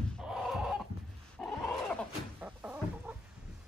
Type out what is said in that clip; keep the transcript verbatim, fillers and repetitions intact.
(no speech)